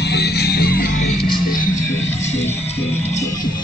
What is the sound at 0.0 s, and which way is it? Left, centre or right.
Music, left.